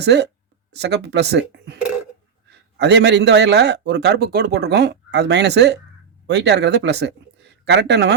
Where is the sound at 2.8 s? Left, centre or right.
Right.